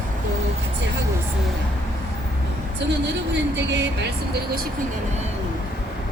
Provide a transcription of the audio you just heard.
또 같이 하고 있습니다. 저는 여러분에게 말씀드리고 싶은 거는.